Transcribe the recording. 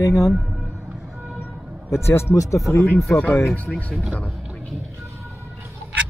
Weil zuerst muss der Frieden vorbei. Links, links, links, einer. Mein Kind.